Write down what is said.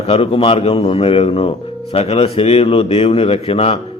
కరుకు మార్గం నున్నవేగును. సకల శరీరంలో దేవుని రక్షణ.